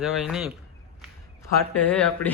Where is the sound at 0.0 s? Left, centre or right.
Centre.